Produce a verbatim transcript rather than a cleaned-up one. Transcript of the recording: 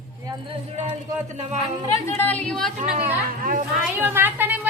అందరం చూడాలి పోతున్నామా? అందరం చూడాలి పోతున్నాం ఇక. అయ్యో, మాట్లానే.